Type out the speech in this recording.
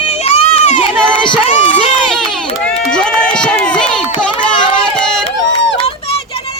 Generation Z, Generation Z, তোমরা আমাদের।